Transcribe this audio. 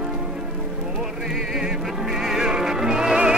So rief es mir der